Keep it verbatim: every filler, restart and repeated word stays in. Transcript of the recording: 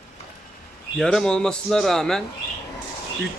Yarım olmasına rağmen.